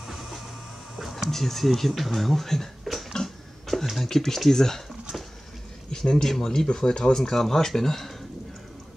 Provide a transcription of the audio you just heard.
Und hier ziehe ich hinten mal hoch hin. Und dann kippe ich diese, ich nenne die immer liebevoll 1000 km/h Späne.